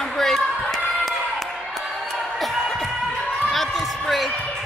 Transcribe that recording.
Break. Got this break.